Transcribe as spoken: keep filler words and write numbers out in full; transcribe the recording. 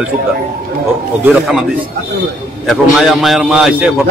সুদ্ধা ও দুইটা থানা দিয়েছে। এরপর মায়া মায়ের মা আইসে।